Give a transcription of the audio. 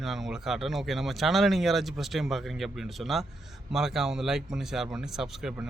நான் உங்களுக்கு காட்டுறேன். ஓகே, நம்ம சேனலை நீங்கள் யாராச்சும் ஃபஸ்ட் டைம் பார்க்குறீங்க அப்படின்னு சொன்னால் மறக்காம வந்து லைக் பண்ணி, ஷேர் பண்ணி, சப்ஸ்கிரைப் பண்ணி.